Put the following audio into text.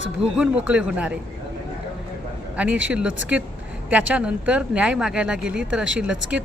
भोगून मोकळे होणारे आणि अशी लचकेत त्याच्यानंतर न्याय मागायला गेली तर अशी लचकेत.